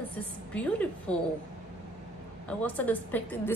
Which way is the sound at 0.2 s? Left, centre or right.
Centre.